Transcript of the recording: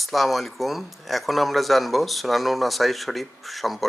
আসসালামু আলাইকুম। এখন আমরা জানব সুনানুন নাসাই শরীফ সম্পর্কে।